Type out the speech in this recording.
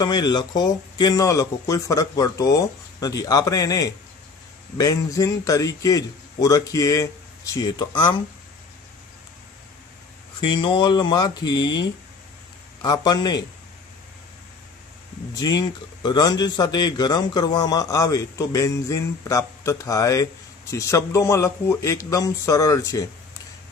તમે લખો કે ન લખો, કોઈ ફરક પડતો નથી. આપણે એને બેન્ઝીન તરીકે જ ઓળખીએ છીએ. તો આમ ફિનોલમાંથી આપણને ઝીંક રંજ સાથે ગરમ કરવામાં આવે તો બેન્ઝીન પ્રાપ્ત થાય છે. શબ્દોમાં લખવું એકદમ સરળ છે.